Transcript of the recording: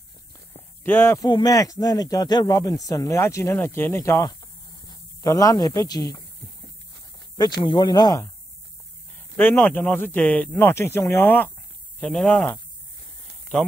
Thiab Food Max na, nej cov thiab Robinson los dab tsi na no ces nej cov lab ne peb tsis mus yuav li na. Peb noj cov no xwb ces noj tsheej xyoo li os. Qhia nej na. Cov.